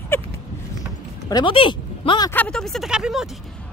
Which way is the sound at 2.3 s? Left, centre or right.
Centre.